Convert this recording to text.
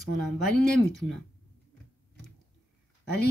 کنم ولی نمی‌تونم. ولی.